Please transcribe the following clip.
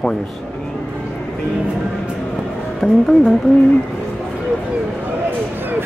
Pointers. Ding, ding, ding, ding.